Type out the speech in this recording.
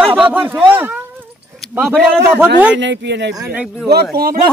બાબરિયાને જાફર બોલ. નહીં પીએ, નહીં પીએ.